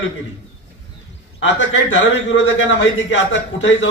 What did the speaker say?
केली. आता काही ठराविक विरोधकांना माहिती आहे की आता कुठेही जाऊन.